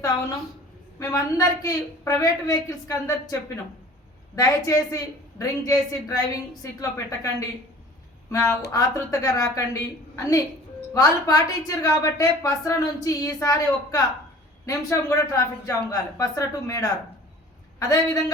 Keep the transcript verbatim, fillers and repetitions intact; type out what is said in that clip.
ఉన్నాం. మేమందరికీ ప్రైవేట్ వెహికల్స్కి అందరికి చెప్పినాం, దయచేసి డ్రింక్ చేసి డ్రైవింగ్ సీట్లో పెట్టకండి, మా ఆతృతగా రాకండి అన్నీ వాళ్ళు పాటించారు. కాబట్టే పస్రా నుంచి ఈసారి ఒక్క నిమిషం కూడా ట్రాఫిక్ జామ్ కాలేదు, పస్రా టు మేడారం. అదేవిధంగా.